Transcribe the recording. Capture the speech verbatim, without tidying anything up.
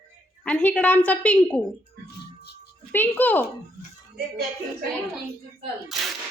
आणि इकडं आमचा पिंकू. पिंकू.